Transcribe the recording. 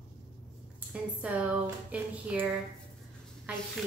And so in here, I keep